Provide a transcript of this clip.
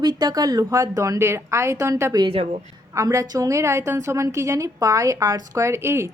বৃত্তাকার লোহার দণ্ডের আয়তনটা পেয়ে যাব। আমরা চোঙের আয়তন সমান কি জানি? পাই আর স্কোয়ার এইচ।